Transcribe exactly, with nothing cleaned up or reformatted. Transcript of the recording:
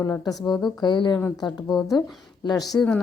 ಲಟ್ಟಿಸ್ಬೋದು, ಕೈಲೇನು ತಟ್ಬೋದು. ಲಟ್ಸಿದ.